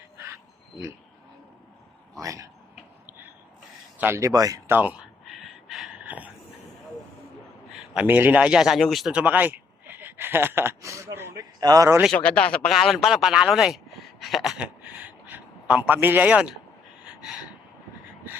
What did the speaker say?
Okay. Saldi boy, tong. Pamili na kayo dyan, saan yung gusto sumakay? Oh, Rolex, maganda. Sa pangalan pa lang, panalo na eh. Pampamilya yon.